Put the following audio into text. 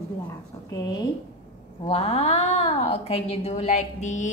Black, okay? Wow! Can you do like this?